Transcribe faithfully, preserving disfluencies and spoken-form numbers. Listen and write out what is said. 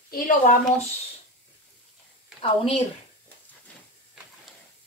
Y lo vamos a unir.